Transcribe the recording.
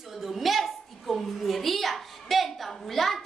Doméstico, minería, venta ambulante.